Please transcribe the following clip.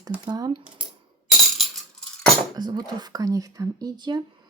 2. Złotówka niech tam idzie.